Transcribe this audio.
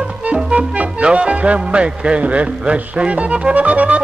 Lo que me quieres decir.